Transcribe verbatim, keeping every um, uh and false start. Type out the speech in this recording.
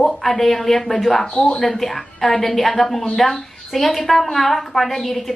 Ada yang lihat baju aku dan uh, dan dianggap mengundang, sehingga kita mengalah kepada diri kita.